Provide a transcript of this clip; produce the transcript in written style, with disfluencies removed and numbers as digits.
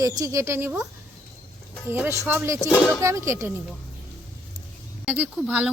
লেচি কেটে নিব। এইভাবে সব লেচিগুলোকে আমি কেটে নিব। এটাকে খুব ভালো।